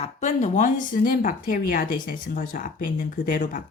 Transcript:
나쁜 ones는 박테리아 대신에 쓴 거죠. 앞에 있는 그대로.